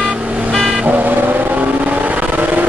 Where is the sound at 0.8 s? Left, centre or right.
Right.